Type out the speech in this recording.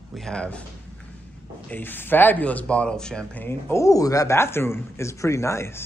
We have a fabulous bottle of champagne. Oh, that bathroom is pretty nice.